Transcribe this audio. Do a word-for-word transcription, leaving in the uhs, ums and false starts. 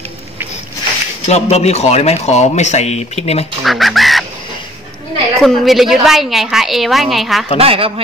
รอบรอบนี้ขอได้ไหมขอไม่ใส่พริกได้ไหม คุณวิรยุทธ์ว่ายังไงคะ เอว่ายังไงคะ ได้ครับ